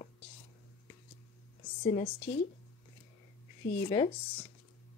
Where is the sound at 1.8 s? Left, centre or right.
Centre.